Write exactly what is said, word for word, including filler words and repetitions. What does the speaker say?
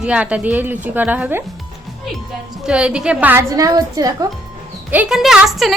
আটা দিয়ে লুচি করা হবে। তো এদিকে বাজনা হচ্ছে, দেখো এইখান দিয়ে আসছে না।